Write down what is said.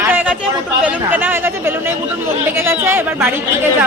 হয়ে গেছে, বুটুর বেলুন কেনা হয়ে গেছে, বেলুনে বুটুর মুখ ঢেকে গেছে। এবার বাড়ির দিকে যাব।